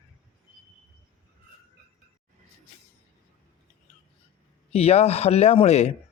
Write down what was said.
या हल्ल्यामुळे.